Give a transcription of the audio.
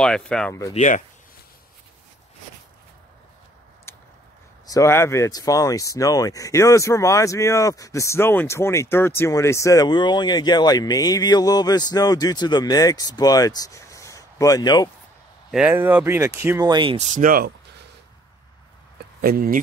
I found, but yeah. So happy it's finally snowing. You know what this reminds me of? The snow in 2013 when they said that we were only going to get like maybe a little bit of snow due to the mix, but nope. It ended up being accumulating snow. And you